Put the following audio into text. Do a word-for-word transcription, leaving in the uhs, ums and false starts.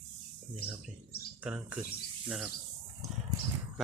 นี่ครับนี่กำลังขึ้นนะครับ